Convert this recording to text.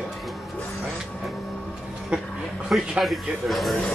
We gotta get there first.